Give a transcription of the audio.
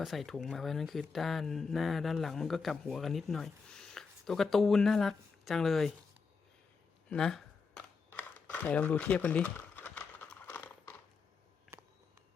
ใส่ถุงมาเพราะฉะนั้นคือด้านหน้าด้านหลังมันก็กลับหัวกันนิดหน่อย ตัวการ์ตูนน่ารักจังเลย นะ ไหนลองดูเทียบกันดิ